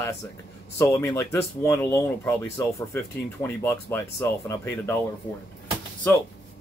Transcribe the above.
Classic. So, I mean, like, this one alone will probably sell for 15, 20 bucks by itself, and I paid $1 for it. So,